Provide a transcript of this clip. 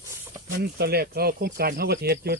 มันตอนแรกเขาโครงการเขาก็เทศอยู่